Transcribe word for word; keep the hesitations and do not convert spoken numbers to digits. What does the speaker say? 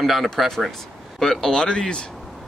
Down to preference. But a lot of these